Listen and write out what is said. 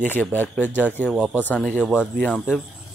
देखिए back page जाके वापस आने के बाद भी यहाँ पे।